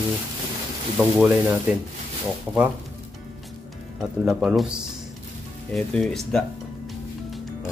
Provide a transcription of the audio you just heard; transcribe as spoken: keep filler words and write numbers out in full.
Ibang gulay natin. Okra at labanos. Ito yung isda.